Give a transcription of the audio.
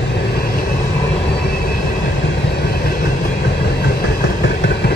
(no speech)